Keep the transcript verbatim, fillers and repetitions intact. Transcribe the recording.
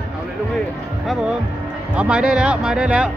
เอาเลยลูกพี่ ครับผมเอาไม้ได้แล้วไม้ได้แล้ว